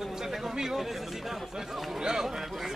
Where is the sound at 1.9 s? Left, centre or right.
Centre.